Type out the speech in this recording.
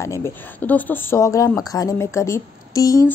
में। तो दोस्तों 100 ग्राम मखाने में करीब 3